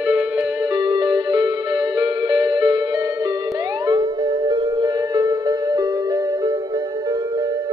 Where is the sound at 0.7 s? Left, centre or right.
Right.